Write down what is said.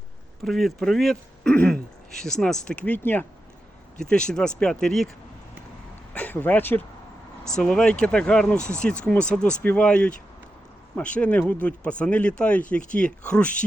Привіт, привіт. 16 квітня 2025 рік. Вечір. Соловейки так гарно в сусідському саду співають. Машини гудуть, пацани літають, як ті хрущі.